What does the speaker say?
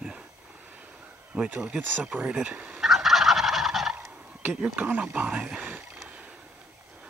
Wait till it gets separated. Get your gun up on it.